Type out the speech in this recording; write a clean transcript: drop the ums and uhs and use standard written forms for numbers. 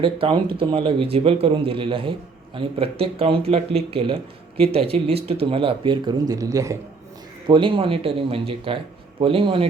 Count तुम्हाला visible करून दिलेलं आहे आणि प्रत्येक काउंटला क्लिक केलं की त्याची लिस्ट तुम्हाला अपियर करून दिलेली आहे. पोलिंग मॉनिटरिंग म्हणजे काय? Polling monitoring.